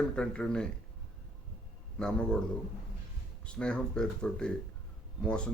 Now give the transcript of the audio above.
కంట్రీని నమ్మకూడదు, స్నేహం పేరుతోటి మోసం.